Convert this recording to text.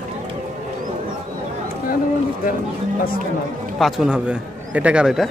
5 মণ হবে। এটা কার? এটা?